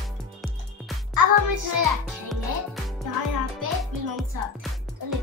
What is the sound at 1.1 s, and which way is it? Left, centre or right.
Music, right.